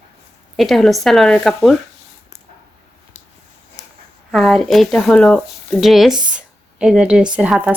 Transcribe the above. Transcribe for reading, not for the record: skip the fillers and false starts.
এটা হলো সালোয়ারের কাপড়, আর এইটা হলো ড্রেস। এই যে ড্রেসের হাতা।